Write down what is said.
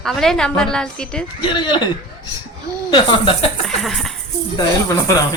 அவளே நம்பர்லாம் அழுத்திட்டு. டயல் பண்ண போறான்.